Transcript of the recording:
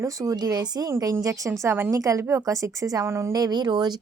సూది వేసి ఇంకా ఇంజెక్షన్స్ అవన్నీ కలిపి ఒక 6-7 ఉండేవి రోజుకి.